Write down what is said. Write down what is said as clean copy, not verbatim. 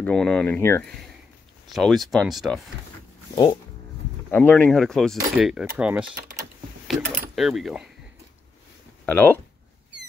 Going on in here. It's always fun stuff. Oh, I'm learning how to close this gate, I promise. There we go. Hello?